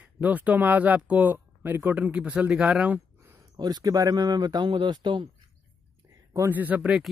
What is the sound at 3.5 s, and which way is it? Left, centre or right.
Speech, right.